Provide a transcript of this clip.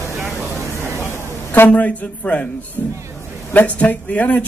Comrades and friends, let's take the energy.